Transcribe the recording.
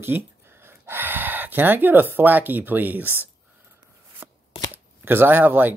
Can I get a Thwackey, please? Because I have, like,